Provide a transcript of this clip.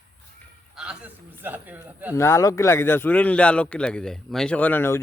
না, আলোক কি লাগি যায়, চুরে নিলে আলোক কি লাগি যায়, মাইনষে কয় না।